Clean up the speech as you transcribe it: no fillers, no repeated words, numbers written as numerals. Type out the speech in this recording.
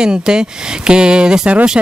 Que desarrolla.